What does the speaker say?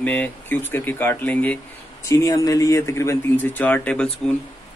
में क्यूब्स करके काट लेंगे। चीनी हमने ली है तकरीबन 3 से 4 टेबलस्पून।